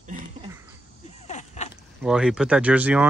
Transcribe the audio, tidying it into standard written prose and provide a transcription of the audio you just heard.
Well, he put that jersey on.